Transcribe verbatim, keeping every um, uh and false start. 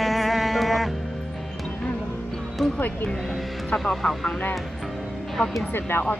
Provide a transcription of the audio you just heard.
เพิ่งเคยกินสตอเผาครั้งแรก พอกินเสร็จแล้วออก